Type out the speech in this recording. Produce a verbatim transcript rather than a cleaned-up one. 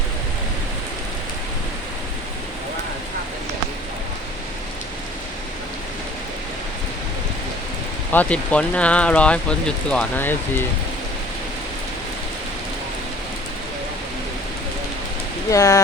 พอติดฝนนะฮะรอให้ฝนหยุดก่อนนะ FC.